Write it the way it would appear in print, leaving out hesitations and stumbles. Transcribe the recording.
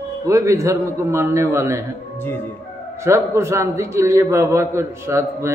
कोई भी धर्म को मानने वाले हैं, जी जी, सबको शांति के लिए बाबा को साथ में।